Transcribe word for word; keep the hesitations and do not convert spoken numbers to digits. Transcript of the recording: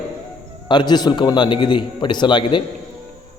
ಅರ್ಜಿ ಶುಲ್ಕವನ್ನು ನಿಗದಿಪಡಿಸಲಾಗಿದೆ.